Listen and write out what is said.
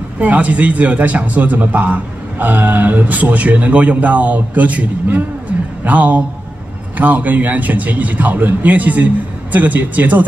然后其实一直有在想说怎么把所学能够用到歌曲里面，然后刚好跟云安犬青一起讨论，因为其实这个节奏。